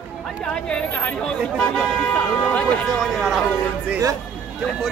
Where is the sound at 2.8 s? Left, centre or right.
Centre.